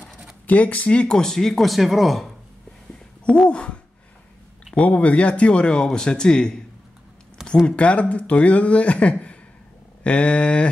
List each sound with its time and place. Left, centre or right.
0.5 s speech: left; by 2.3 s centre
3.4 s speech: centre
7.6 s speech: left